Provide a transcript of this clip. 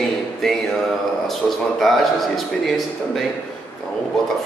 Tem as suas vantagens e a experiência também. Então o Botafogo.